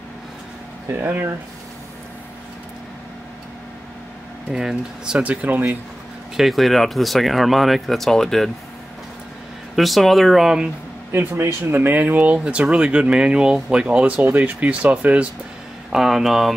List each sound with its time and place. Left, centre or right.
0.8 s speech: right
4.5 s speech: centre
5.2 s speech: right
6.3 s speech: centre
9.8 s speech: centre
11.1 s speech: right
15.9 s speech: centre